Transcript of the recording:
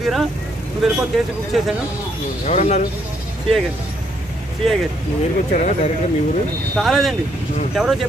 దగ్గర నువ్వు వెళ్ళిపో, కేసు బుక్ చేశాను. ఎవరన్నారు? సిఐ గారు. సిఐ గారు. మీ ఊరికి వచ్చారా డైరెక్ట్గా మీ ఊరు? రాలేదండి, ఎవరో.